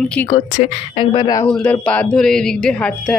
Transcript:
কি করছে, একবার রাহুলদার পা ধরে এদিক দিয়ে হাঁটতে।